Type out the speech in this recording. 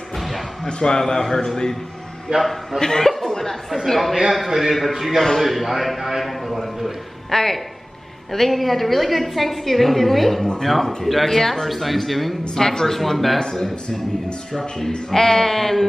Yeah. That's why I allow her to lead. Yep. That's what I told her. I said, I'll dance with you, but you gotta lead. I don't know what I'm doing. All right. I think we had a really good Thanksgiving, didn't we? Yeah, Jackson's first Thanksgiving. My first one back. NASA have sent me instructions on And